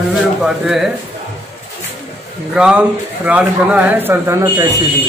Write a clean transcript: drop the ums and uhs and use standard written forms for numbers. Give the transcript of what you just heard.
उपाध्याय है, ग्राम राजगना है, सरधना तहसील में।